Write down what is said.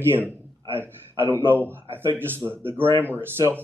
Again, I don't know. I think just the grammar itself.